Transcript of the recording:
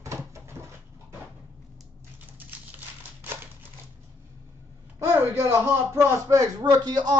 All right, we got a Hot Prospects rookie.